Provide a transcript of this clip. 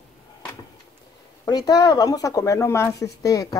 Ahorita vamos a comer nomás.